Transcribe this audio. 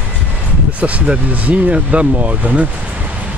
Essa cidadezinha da moda, né?